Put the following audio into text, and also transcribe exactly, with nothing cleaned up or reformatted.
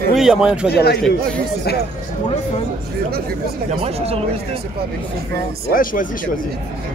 Oui, il y a moyen de choisir l'O S T. Pour le fun. Il y a moyen de choisir l'O S T. Ouais, choisis, choisis.